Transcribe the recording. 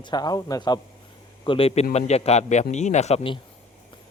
เช้านะครับ ก็เลยเป็นบรรยากาศแบบนี้นะครับนี่